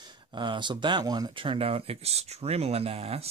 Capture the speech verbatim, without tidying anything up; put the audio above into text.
Uh, so that one turned out extremely nice.